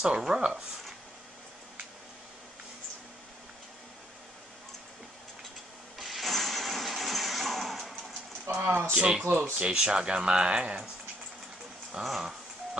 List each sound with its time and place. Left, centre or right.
0.0 s speech: centre
5.9 s a sound: centre
8.5 s speech: right
9.6 s speech: right
12.0 s dog: centre